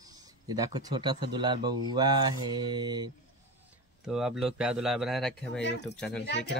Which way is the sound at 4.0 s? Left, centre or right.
Centre.